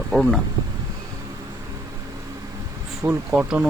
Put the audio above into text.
ওড়না, ফুল কটন।